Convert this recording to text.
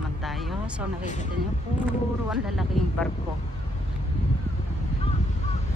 Naman tayo. So nakikita niyo, puro ang lalaking barko.